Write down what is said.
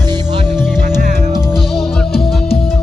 4,000 ถึง 4,500 นะครับ เครื่องปรุงครับ